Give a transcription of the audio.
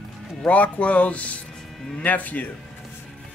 Rockwell's nephew.